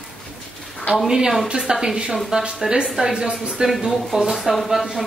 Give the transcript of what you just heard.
O 1 352 400 i w związku z tym dług pozostał w